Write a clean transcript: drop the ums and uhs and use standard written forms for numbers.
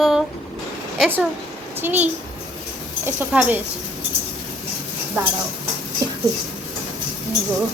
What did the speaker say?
এসো চিনি, এসো খাবে, এসো। দাঁড়াও গো।